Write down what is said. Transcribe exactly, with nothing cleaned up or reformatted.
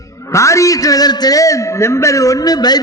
Paris நகரத்திலே number ஒன்னு.